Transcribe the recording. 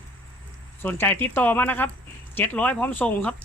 สนใจติดต่อมานะครับ 700พร้อมส่งครับ